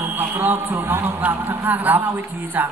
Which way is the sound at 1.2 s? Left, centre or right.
Right.